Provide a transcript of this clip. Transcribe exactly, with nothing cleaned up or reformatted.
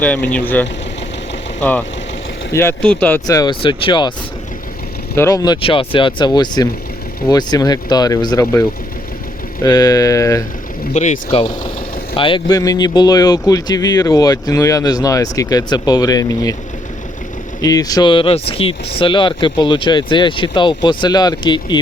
Времени вже. А, я тут, а це ось о час. Ровно час я це вісім, вісім гектарів зробив. Е, бризкав. А якби мені було його культивірувати, ну, я не знаю, скільки це по времени. І що розхід солярки виходить, я вважав по солярці і.